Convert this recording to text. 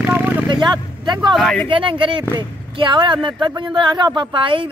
Tengo uno que ya tengo dos que tienen gripe, que ahora me estoy poniendo la ropa para ir.